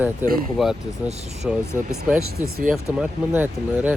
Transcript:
Рахувати, значить що, забезпечте свій автомат монетами.